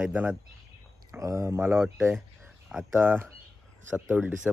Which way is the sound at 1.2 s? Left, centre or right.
Right.